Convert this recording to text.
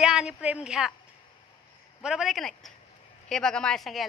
आणि प्रेम घ्या, बरोबर आहे की नाही? हे बघा, माझ्या संग.